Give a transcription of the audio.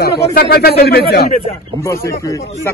Sa k pral fèt dan limedya? M panse ke sa.